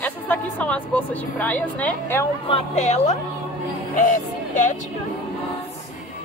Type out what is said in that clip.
Essas aqui são as bolsas de praias, né? É uma tela sintética.